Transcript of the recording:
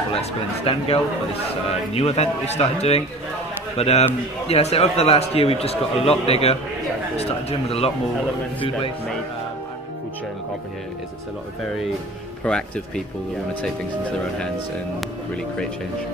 Espen Stangel for this new event we started doing. But yeah, so over the last year we've just got a lot bigger, started doing with a lot more food waste. Food sharing Copenhagen is it's a lot of very proactive people that want to take things into their own hands and really create change.